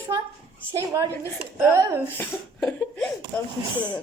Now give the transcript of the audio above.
Şu an şey var gibi. Öf. Tamam, şimdi sıra.